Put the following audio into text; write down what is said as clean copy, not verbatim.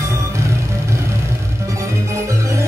(no speech)